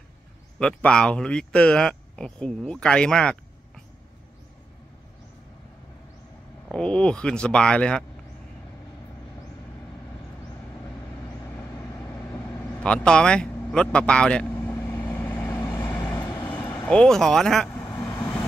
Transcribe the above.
รถเปล่าวิกเตอร์ฮะโอ้โหไกลมาก โอ้ขึ้นสบายเลยฮะ ถอนต่อไหมรถเปล่าๆเนี่ย โอ้ถอนฮะ